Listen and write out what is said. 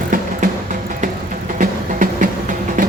(no speech)